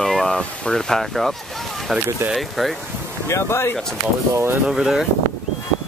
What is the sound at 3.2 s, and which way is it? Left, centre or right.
Speech, left.